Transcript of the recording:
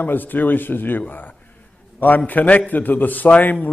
As Jewish as you are. I'm connected to the same